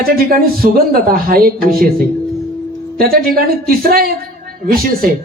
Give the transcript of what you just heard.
त्याच्या ठिकाणी सुगंधता हा एक विशेष आहे. त्याच्या ठिकाणी तिसरा एक विशेष आहे.